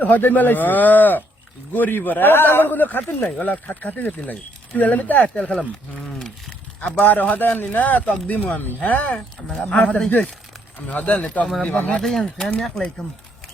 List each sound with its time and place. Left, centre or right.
0.0 s a man's voice: left
5.5 s speech: centre
7.0 s speech: left
9.1 s speech: centre
12.0 s speech: centre